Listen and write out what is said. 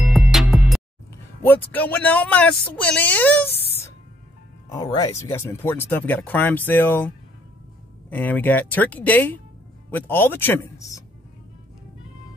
What's going on, my swillies? All right, so we got some important stuff. We got a crime sale, and we got Turkey Day with all the trimmings.